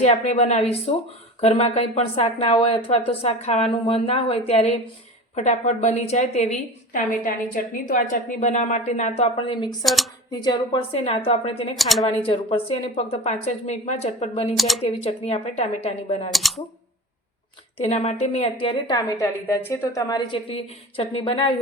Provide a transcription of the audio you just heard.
આપણે બનાવીશું. ઘરમાં કંઈ પણ શાક ના હોય અથવા તો શાક ખાવાનું મન ના હોય ત્યારે ફટાફટ બની જાય તેવી ટામેટાની ચટણી. તો આ ચટણી બનાવવા માટે ના તો આપણને મિક્સરની જરૂર પડશે, ના તો આપણે તેને ખાંડવાની જરૂર પડશે અને ફક્ત 5 જ મિનિટમાં ઝટપટ બની જાય તેવી ચટણી આપણે ટામેટાની બનાવીશું. તેના માટે મેં અત્યારે ટામેટાં લીધા છે. તો તમારે જેટલી ચટણી બનાવવી.